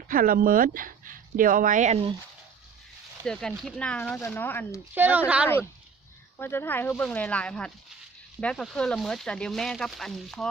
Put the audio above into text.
ผัดละเมิด เดี๋ยวเอาไว้อัน เจอกันคลิปหน้าเนาะจ้ะเนาะอัน ช่วยรองเท้าหลุด ว่าจะถ่ายเพื่อเบิ่งหลายๆผัด แบทผักเคอละเมิดจ้ะเดี๋ยวแม่กับอันพ่อ